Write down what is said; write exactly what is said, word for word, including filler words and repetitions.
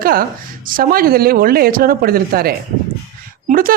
ಸಮಾಜದಲ್ಲಿ ಒಳ್ಳೆಯ ಹೆಸರನ್ನು ಪಡೆದಿರುತ್ತಾರೆ. ಮೃತ.